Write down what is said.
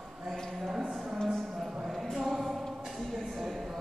Ein ganz, ganz knapper Einlauf. Siegerzeit.